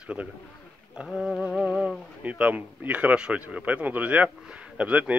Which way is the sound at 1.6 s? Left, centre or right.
Centre.